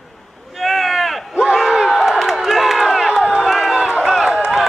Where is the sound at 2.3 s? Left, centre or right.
Centre.